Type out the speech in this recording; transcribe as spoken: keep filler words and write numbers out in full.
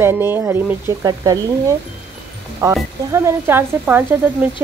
मैंने हरी मिर्चें कट कर ली हैं और यहाँ मैंने चार से पाँच अदद मिर्चें।